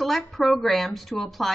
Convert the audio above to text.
Select programs to apply.